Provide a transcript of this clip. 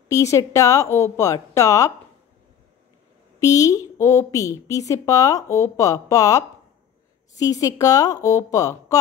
T से ट ओ प top, P O P, P से प ओ प पॉप, सी से क ओ प।